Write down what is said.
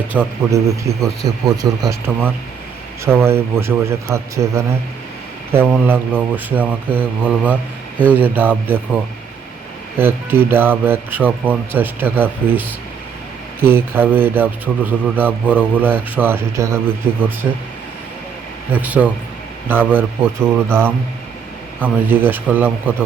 চটপটি বিক্রি করছে, প্রচুর কাস্টমার, সবাই বসে বসে খাচ্ছে এখানে। কেমন লাগলো অবশ্যই আমাকে বলবা। এই যে ডাব দেখো, একটি ডাব 150 টাকা পিস। কে খাবে এই ডাব? ছোটো ছোটো ডাব, বড়গুলো 180 টাকা বিক্রি করছে। দেখছো ডাবের প্রচুর দাম। আমি জিজ্ঞেস করলাম কত।